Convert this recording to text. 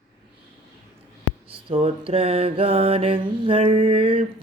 സ്തോത്രഗാനങ്ങൾ.